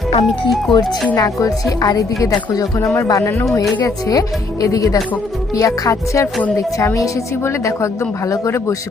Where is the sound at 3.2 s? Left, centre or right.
Left.